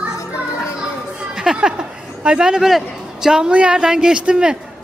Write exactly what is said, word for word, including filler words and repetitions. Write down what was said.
Ay ben de böyle camlı yerden geçtim mi?